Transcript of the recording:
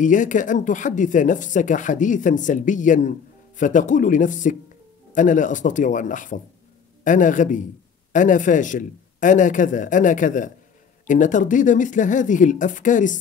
إياك أن تحدث نفسك حديثا سلبيا فتقول لنفسك: أنا لا أستطيع أن أحفظ، أنا غبي، أنا فاشل، أنا كذا، أنا كذا. إن ترديد مثل هذه الأفكار.